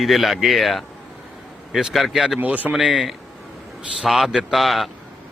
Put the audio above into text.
دے لاگے آ۔ اس کر کے اج موسم نے ساتھ دتا۔